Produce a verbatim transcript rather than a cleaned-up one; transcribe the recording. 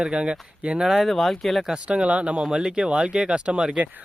இருக்காங்க. என்னடா இது வாழ்க்கையில் கஷ்டங்களா, நம்ம மல்லிக்கே வாழ்க்கையே கஷ்டமாக இருக்கே.